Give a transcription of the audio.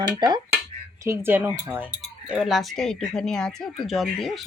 ঠিক যেন হয়। এবার লাস্টে একটুখানি আছে, একটু জল দিয়ে।